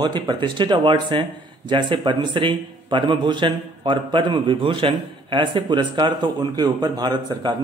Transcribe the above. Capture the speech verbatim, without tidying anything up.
बहुत ही प्रतिष्ठित अवार्ड्स हैं, जैसे पद्मश्री, पद्म भूषण और पद्म विभूषण। ऐसे पुरस्कार तो उनके ऊपर भारत सरकार ने।